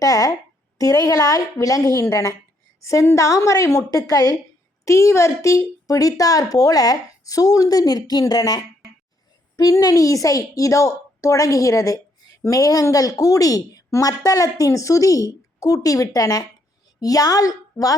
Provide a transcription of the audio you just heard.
திரைகளாய் விளங்குகின்றன. செந்தாமரை மொட்டுக்கள் தீவர்த்தி பிடித்தாற்போல சூழ்ந்து நிற்கின்றன. பின்னணி இசை இதோ தொடங்குகிறது. மேகங்கள் கூடி மத்தளத்தின் சுதி கூட்டிவிட்டன. யாழ்.